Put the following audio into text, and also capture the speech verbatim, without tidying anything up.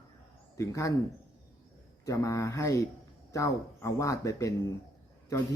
ถึงขั้น จะมาให้เจ้าอาวาสไปเป็นเจ้าที่